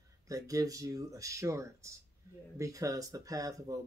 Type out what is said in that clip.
That gives you assurance. Yeah. Because the path of